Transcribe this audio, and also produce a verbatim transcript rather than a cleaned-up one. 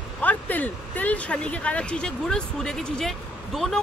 और तिल, तिल शनि के कारक चीजें, गुड़ सूर्य की चीजें, दोनों।